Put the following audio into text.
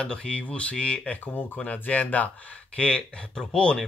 Che IWC è comunque un'azienda che propone